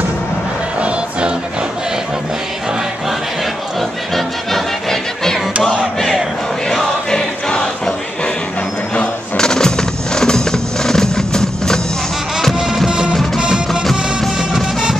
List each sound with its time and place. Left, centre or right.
0.7 s music: right
4.1 s music: centre
5.9 s battle cry: centre
6.7 s choir: centre
9.4 s music: centre